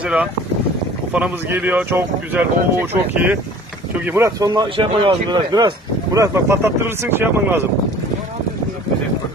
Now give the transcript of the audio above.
Haziran. Kofanamız geliyor. Çok güzel. Oo, çok iyi. Çok iyi. Murat, sonuna şey yapman lazım biraz. Biraz. Murat bak, patlattırırsın, şey yapman lazım.